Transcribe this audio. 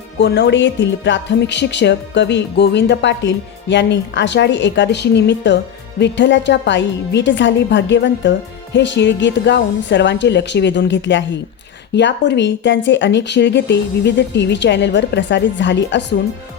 कोनवडे येथील प्राथमिक शिक्षक कवी गोविंद पाटील यांनी आषाढी एकादशीनिमित्त विठ्ठलाच्या पायी वीट झाली भाग्यवंत हे शीळगीत गाऊन सर्वांचे लक्ष वेधून घेतले आहे. यापूर्वी त्यांचे अनेक शीळगीते विविध TV चॅनलवर प्रसारित झाली असून.